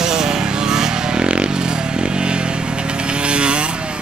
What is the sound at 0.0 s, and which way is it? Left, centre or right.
Vehicle, centre.